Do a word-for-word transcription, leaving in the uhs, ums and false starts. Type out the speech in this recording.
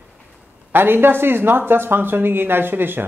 And industry is not just functioning in isolation.